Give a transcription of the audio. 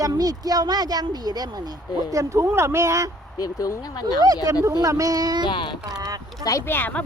ตรียมมีดเกี่ยวมาอย่างดีได้มื้อนี้ เออ อุ๊ยเตรียมถุงแล้วแม่ เตรียมถุงยังมาเหงาเดียว เตรียมถุงแล้วแม่ จ้าใส่แม่มา